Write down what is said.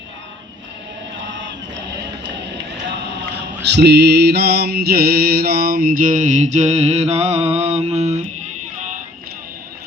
Shri Ram Jai Ram Jai Jai Ram.